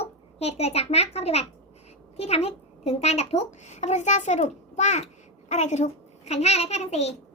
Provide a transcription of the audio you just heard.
เหตุเกิดจากมรรคข้อปฏิบัติ ที่ทำให้ถึงการดับทุกข์ พระพุทธเจ้าสรุปว่าอะไรคือทุกข์ ขันธ์ห้าและธาตุทั้งสี่